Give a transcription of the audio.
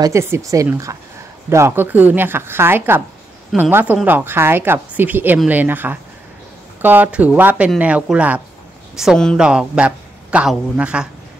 170 เซนค่ะ ดอกก็คือเนี่ยค่ะ คล้ายกับเหมือนว่าทรงดอกคล้ายกับ CPM เลยนะคะ ก็ถือว่าเป็นแนวกุหลาบ ทรงดอกแบบเก่านะคะ